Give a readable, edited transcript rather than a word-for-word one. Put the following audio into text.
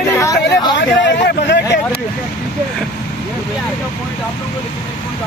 पहले भाग रहे हैं बगैर।